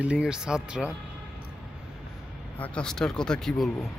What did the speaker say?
বিল্ডিংয়ের ছাদটা, আকাশটার কথা কি বলবো।